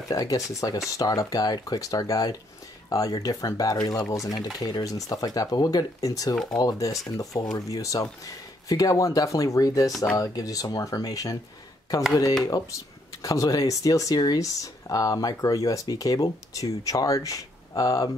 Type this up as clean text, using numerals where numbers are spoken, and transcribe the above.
I guess it's like a startup guide, quick start guide, your different battery levels and indicators and stuff like that. But we'll get into all of this in the full review. So if you get one, definitely read this. It gives you some more information. Comes with a SteelSeries micro USB cable to charge.